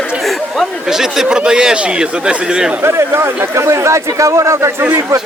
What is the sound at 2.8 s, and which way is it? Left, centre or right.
Speech, right.